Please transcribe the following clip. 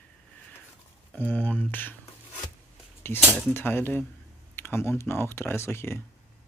Und die Seitenteile haben unten auch drei solche.